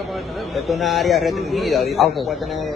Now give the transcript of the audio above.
Esto es una área restringida, dice que no puede tener.